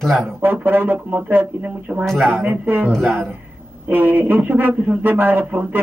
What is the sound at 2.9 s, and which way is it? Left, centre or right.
Speech, centre.